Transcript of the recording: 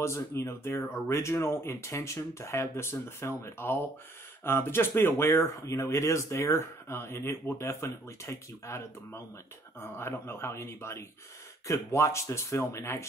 Wasn't, you know, their original intention to have this in the film at all. But just be aware, you know, it is there, and it will definitely take you out of the moment. I don't know how anybody could watch this film and actually